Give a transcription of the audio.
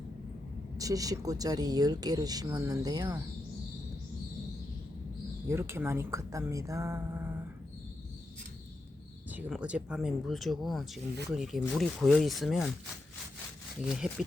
79짜리 10개를 심었는데요. 이렇게 많이 컸답니다. 지금 어젯밤에 물 주고 지금 물을 이게 물이 고여 있으면 이게 햇빛.